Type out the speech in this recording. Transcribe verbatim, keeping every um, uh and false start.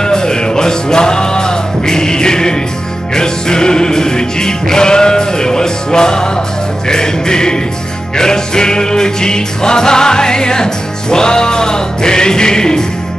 Soient priés, que ceux qui pleurent soient aimés, que ceux qui travaillent soient payés.